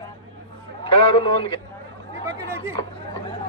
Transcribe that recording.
खेळाडू नोंद घ्या.